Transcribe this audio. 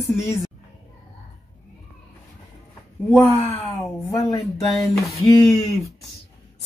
Ni hizi. Wow, Valentine gift.